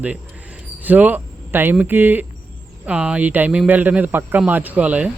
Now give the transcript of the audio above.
So టైంకి ఈ timing belt అనేది పక్కా మార్చుకోవాలి.